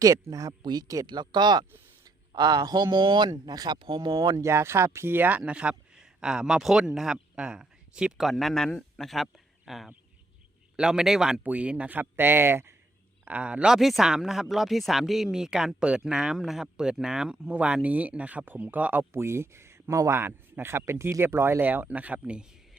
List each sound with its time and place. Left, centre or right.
0.0 s speech: right
0.6 s speech: right
1.0 s speech: right
3.8 s speech: right
4.4 s a man's voice: right
5.4 s speech: centre
8.3 s speech: centre; by 12.7 s right
13.2 s speech: centre
19.1 s a man's voice: right; by 22.8 s centre